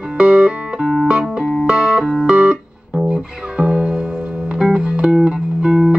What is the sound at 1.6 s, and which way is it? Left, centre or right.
Music, centre.